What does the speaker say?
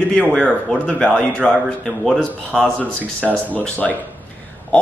To be aware of what are the value drivers and what does positive success looks like.